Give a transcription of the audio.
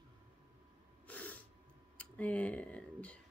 And